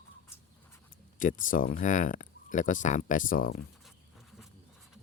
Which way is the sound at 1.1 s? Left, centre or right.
Left.